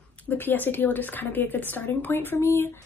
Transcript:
The PSAT will just kind of be a good starting point for me.